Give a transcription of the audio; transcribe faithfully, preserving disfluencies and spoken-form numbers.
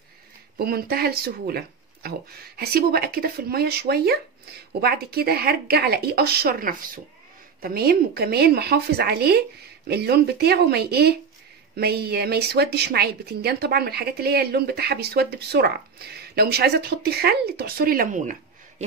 بمنتهى السهولة اهو. هسيبه بقى كده في المية شوية، وبعد كده هرجع الاقيه قشر نفسه، تمام. وكمان محافظ عليه اللون بتاعه ما إيه ما ي... ما يسودش معاه. البتنجان طبعا من الحاجات اللي هي اللون بتاعها بيسود بسرعة. لو مش عايزه تحطي خل تعصري ليمونه.